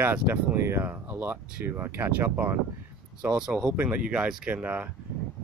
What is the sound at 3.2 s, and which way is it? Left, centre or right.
Speech, centre.